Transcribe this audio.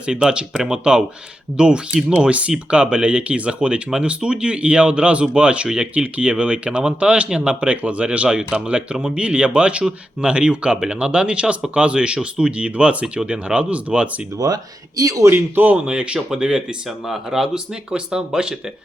Цей датчик примотав до вхідного SIP кабеля, який заходить в мене в студію, і я одразу бачу, як тільки є велике навантаження, наприклад, заряджаю там електромобіль, я бачу нагрів кабеля. На даний час показує, що в студії 21 градус, 22, і орієнтовно, якщо подивитися на градусник, ось там, бачите,